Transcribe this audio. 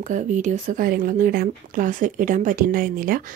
നമുക്ക് വീഡിയോസ് കാര്യങ്ങളൊന്നും ഇടാൻ, ക്ലാസ് ഇടാൻ പറ്റിയിട്ടുണ്ടായിരുന്നില്ല.